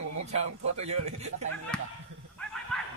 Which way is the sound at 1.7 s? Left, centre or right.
Centre.